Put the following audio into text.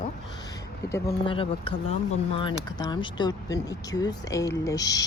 Bir de bunlara bakalım. Bunlar ne kadarmış? 4250.